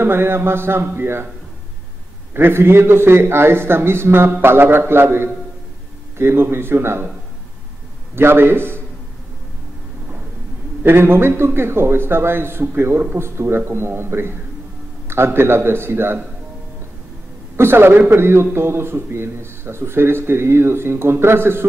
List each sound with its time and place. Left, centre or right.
0.0 s a man's voice: right
2.3 s a man's voice: right
8.2 s a man's voice: right
10.8 s a man's voice: right
17.6 s a man's voice: right